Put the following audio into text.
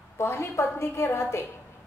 पहली पत्नी के रहते।